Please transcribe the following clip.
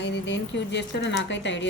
ఇది దేనికి యూజ్ చేస్తారో నాకైతే ఐడియా.